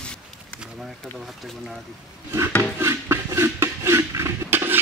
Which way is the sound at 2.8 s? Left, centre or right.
Right.